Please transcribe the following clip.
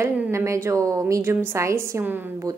Na medyo medium size yung butas.